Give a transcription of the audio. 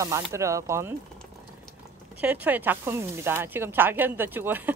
만들어 본 최초의 작품입니다. 지금 자견도 주고.